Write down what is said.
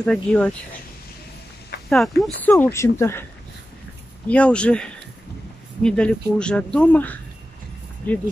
Делать. Так, ну все, в общем-то, я уже недалеко уже от дома. Приду.